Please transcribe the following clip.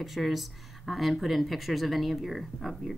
Pictures and put in pictures of any of your